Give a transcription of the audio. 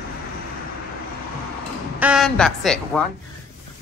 And that's it. One.